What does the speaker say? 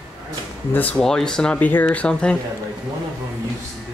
This wall used to not be here or something? Yeah, like one of them used to.